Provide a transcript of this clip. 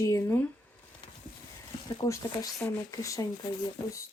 Чином. Також така ж сама кишенька є ось.